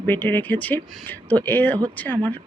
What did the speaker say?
বেটে রেখেছি। তো এ হচ্ছে আমার।